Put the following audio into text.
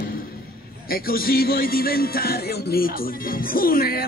E così vuoi diventare un mito, un eroe.